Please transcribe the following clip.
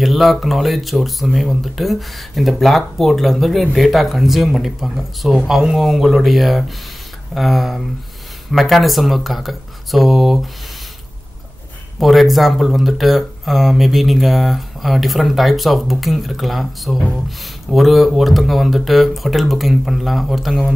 எல்லா நாலேஜ் சோர்ஸுமே வந்துட்டு இந்த பிளாக் போர்டில் வந்துட்டு டேட்டா கன்சியூம் பண்ணிப்பாங்க. ஸோ அவங்கவுங்களுடைய மெக்கானிசமுக்காக. ஸோ ஒரு எக்ஸாம்பிள் வந்துட்டு மேபி நீங்கள் different types of booking இருக்கலாம். ஸோ ஒருத்தங்க வந்துட்டு ஹோட்டல் புக்கிங் பண்ணலாம், ஒருத்தங்க.